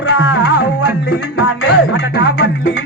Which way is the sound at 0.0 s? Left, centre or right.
Left.